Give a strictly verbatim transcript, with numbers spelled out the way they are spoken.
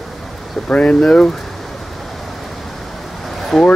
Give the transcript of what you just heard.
It's a brand new Ford.